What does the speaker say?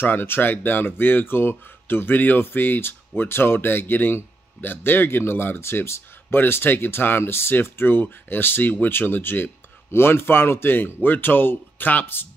Trying to track down the vehicle through video feeds. We're told that they're getting a lot of tips, but it's taking time to sift through and see which are legit. One final thing, we're told cops